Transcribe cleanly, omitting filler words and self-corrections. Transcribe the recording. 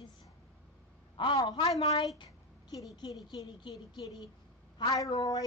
Oh, hi, Mike. Kitty, kitty, kitty, kitty, kitty. Hi, Roy.